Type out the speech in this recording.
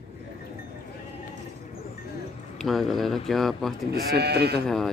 Aí, galera, aqui é a partir de R$ 130.